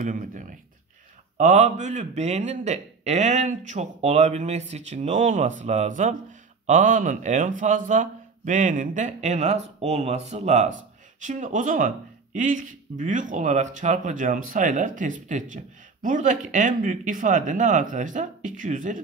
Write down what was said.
Bölümü demektir. A bölü B'nin de en çok olabilmesi için ne olması lazım? A'nın en fazla, B'nin de en az olması lazım. Şimdi o zaman ilk büyük olarak çarpacağım sayıları tespit edeceğim. Buradaki en büyük ifade ne arkadaşlar? 2 üzeri